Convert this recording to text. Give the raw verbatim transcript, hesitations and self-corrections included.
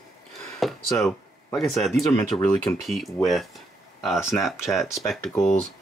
So, like I said, these are meant to really compete with uh, Snapchat Spectacles.